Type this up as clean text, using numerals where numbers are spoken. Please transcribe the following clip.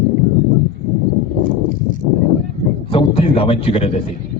34 धावांची गरज असेल.